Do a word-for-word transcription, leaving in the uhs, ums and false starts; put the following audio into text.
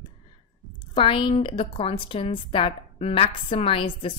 Find the constants that maximize this.